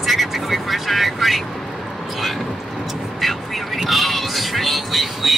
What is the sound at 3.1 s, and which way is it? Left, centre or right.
Speech, centre.